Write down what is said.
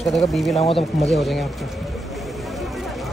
देखो बीवी लाऊंगा तो मज़े हो जाएंगे आपके।